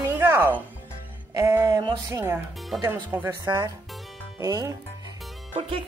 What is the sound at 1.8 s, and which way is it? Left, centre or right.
Speech, right.